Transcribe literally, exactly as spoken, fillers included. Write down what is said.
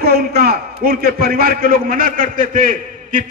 को उनका उनके परिवार के लोग मना करते थे कि।